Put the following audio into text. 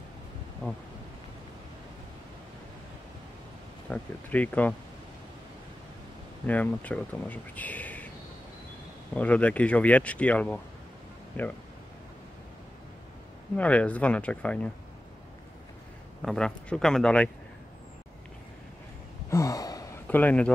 O. Takie triko. Nie wiem, od czego to może być. Może od jakiejś owieczki albo nie wiem. No ale jest dzwoneczek, fajnie. Dobra, szukamy dalej. Kolejny.